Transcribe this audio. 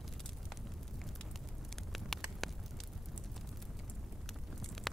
(no speech)